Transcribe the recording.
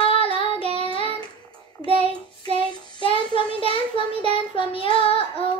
Again. They say, dance for me, dance for me, dance for me, oh, oh.